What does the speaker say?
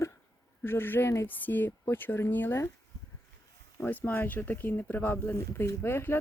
Жоржини всі почорніли. Ось мають вже такий непривабливий вигляд.